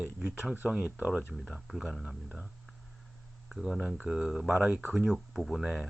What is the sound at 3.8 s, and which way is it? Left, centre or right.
Speech, right.